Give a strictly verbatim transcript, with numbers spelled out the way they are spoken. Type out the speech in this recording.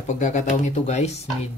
Pagkakataong ito guys, medyo